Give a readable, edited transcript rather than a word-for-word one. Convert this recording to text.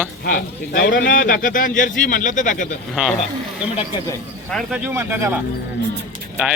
हा, गावरान दाखत आणि जर्सी म्हटलं तर दाखत. थोडा कमी टक्क्याचं आहे. साडचा जीव म्हणतात त्याला. टायर.